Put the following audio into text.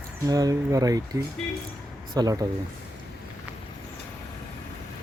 Variety സ്ഥലമാട്ടത്.